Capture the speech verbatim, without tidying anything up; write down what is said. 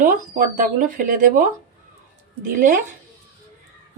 পর্দাগুলো ফেলে দেব, দিলে।